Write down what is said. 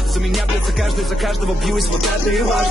За меня бьется каждый, за каждого бьюсь, вот это и важно.